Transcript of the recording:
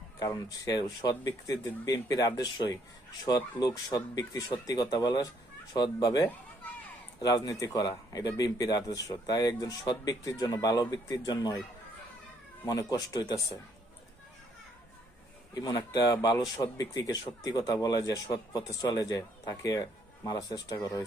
কারণ সে সৎ ব্যক্তিদের বিএনপির আদর্শই সৎ লোক, সৎ ব্যক্তি, সত্যি কথা বলা, সৎভাবে রাজনীতি করা, এটা বিএনপির আদর্শ। তাই একজন সৎ ব্যক্তির জন্য, ভালো ব্যক্তির জন্যই মনে কষ্ট হইতাছে। এমন একটা ভালো সৎ ব্যক্তিকে সত্যি কথা বলা যায়, সৎ পথে চলে যায়, তাকে মারার চেষ্টা করা হয়েছে।